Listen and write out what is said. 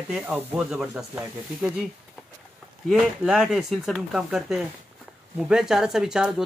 है और बहुत ज़बरदस्त लाइट है, ठीक है जी। ये लाइट है, सेल से भी काम करते हैं, मोबाइल चार्ज से भी चार्ज।